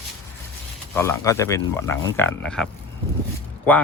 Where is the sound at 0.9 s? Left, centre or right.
Centre.